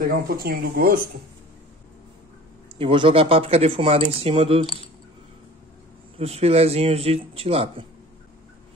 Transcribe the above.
Pegar um pouquinho do gosto e vou jogar páprica defumada em cima dos filezinhos de tilápia.